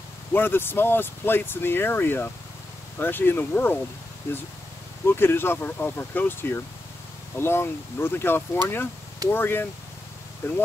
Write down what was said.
One of the smallest plates in the area, actually in the world, is located just off our coast here, along Northern California, Oregon, and